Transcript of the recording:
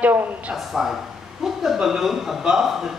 Don't. That's fine. Put the balloon above the